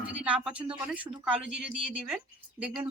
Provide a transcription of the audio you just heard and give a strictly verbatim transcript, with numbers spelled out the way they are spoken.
যদি না পছন্দ করেন শুধু কালো জিরে দিয়ে দিবেন, দেখবেন।